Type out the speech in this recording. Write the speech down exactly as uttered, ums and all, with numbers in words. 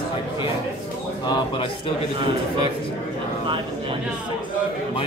I can't. Uh, but I still get to do its effect. Uh, Minus six.